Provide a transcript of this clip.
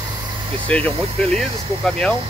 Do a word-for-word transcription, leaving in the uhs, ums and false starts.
Que sejam muito felizes com o caminhão.